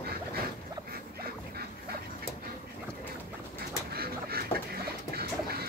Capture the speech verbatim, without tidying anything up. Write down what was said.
(no speech)